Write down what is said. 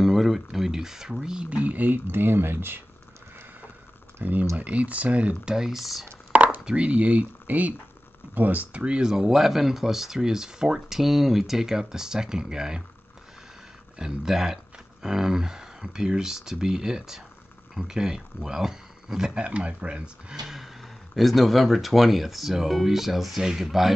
What do we do? 3d8 damage. I need my 8-sided dice. 3d8, 8 plus 3 is 11, plus 3 is 14. We take out the second guy. And that appears to be it. Okay, well, that, my friends, is November 20th, so we shall say goodbye.